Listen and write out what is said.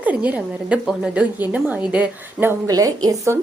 வழக்கறிஞர் அங்கிருந்து போனதும், என்னமா இது, நான் உங்களை என் சொந்த